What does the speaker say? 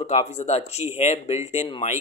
काफ़ी ज़्यादा अच्छी है, built in mic.